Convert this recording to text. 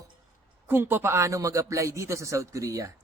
Kung papaano mag-apply dito sa South Korea.